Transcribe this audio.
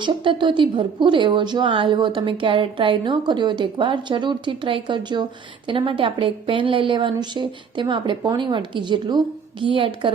પોષક તત્વોથી ભરપૂર એવો જો આ હલવો તમે ક્યારે ટ્રાય ન કર્યો હોય તો એકવાર જરૂરથી ટ્રાય કરજો. તેના માટે આપણે એક પેન લઈ લેવાનું છે. તેમાં આપણે પોણી વાટકી જેટલું ઘી એડ.